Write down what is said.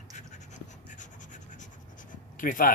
Give me five.